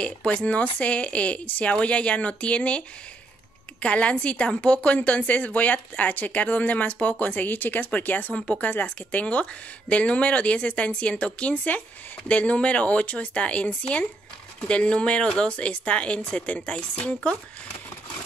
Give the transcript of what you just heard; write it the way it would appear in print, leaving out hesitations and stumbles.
Pues no sé, Xiaoya ya no tiene, Kalanzi tampoco, entonces voy a checar dónde más puedo conseguir, chicas, porque ya son pocas las que tengo. Del número 10 está en 115, del número 8 está en 100, del número 2 está en 75.